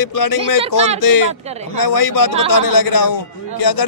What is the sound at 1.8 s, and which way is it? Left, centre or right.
A man's voice, left.